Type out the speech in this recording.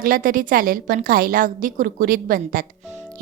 लागला तरी चालेल, पण खायला अगदी कुरकुरीत बनतात.